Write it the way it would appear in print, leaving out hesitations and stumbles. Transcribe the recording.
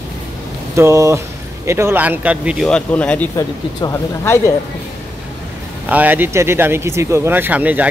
তো এটা হলো আনকাট ভিডিও, আর কোনো এডিট ফেডিট কিচ্ছু হবে না। হাই দে, এডিট টেডিট আমি কিছুই করবো না, সামনে যা।